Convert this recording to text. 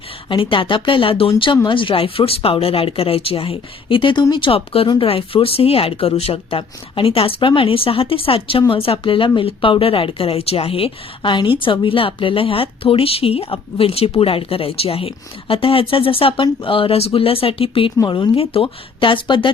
आणि त्यात आपल्याला 2 चम्मच dry fruits powder add करायची आहे. इथे तुम्ही चॉप करून ड्रायफ्रुट्सही ॲड करू शकता. आणि त्याचप्रमाणे 6 ते 7 चम्मच आपल्याला milk powder add करायची आहे आणि चवीला आपल्याला ह्यात थोडीशी वेलची पूड ॲड करायची आहे. आता ह्याचा जसं आपण रसगुल्ल्यासाठी पीठ मळून घेतो त्याच पद्धतीने.